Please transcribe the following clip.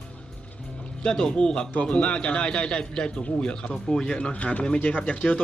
ก็ตัวผู้ครับ ตัวผู้ ส่วนมากจะได้ตัวผู้เยอะครับ ตัวผู้เยอะเนาะหาตัวเมียไม่เจอครับอยากเจอตัว